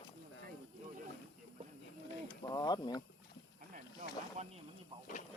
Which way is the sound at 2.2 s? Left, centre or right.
Centre.